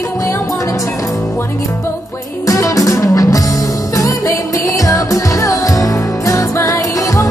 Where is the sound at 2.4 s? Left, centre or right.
Left.